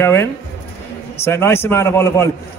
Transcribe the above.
Go in. So a nice amount of olive oil.